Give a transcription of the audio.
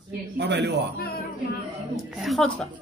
260啊！哎，好吃。